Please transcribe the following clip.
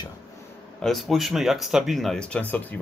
Ale spójrzmy, jak stabilna jest częstotliwość.